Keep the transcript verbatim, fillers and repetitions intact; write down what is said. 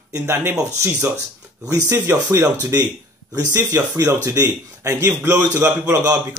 In the name of Jesus, receive your freedom today. Receive your freedom today and give glory to God, people of God.